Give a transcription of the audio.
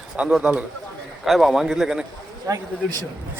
चांदवड तालुका. काय भाव मागितले का नाही? सांगितलं 150.